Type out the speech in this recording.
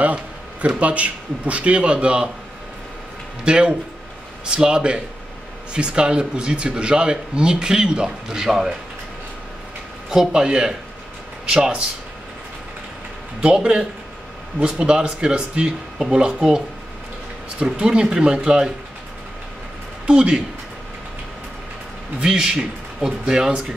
Ker pač upošteva, da del slabe fiskalne pozicije države ni krivda države. Ko pa je čas dobre gospodarske rasti, pa bo lahko strukturni primanjkljaj tudi višji od dejanskega.